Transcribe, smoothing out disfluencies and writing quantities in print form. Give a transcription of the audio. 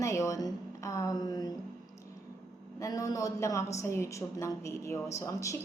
Na yon, nanonood lang ako sa YouTube ng video. So, ang chika